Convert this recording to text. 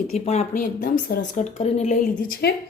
મેથી પણ આપણે એકદમ સરસ કટ કરીને લઈ લીધી છે.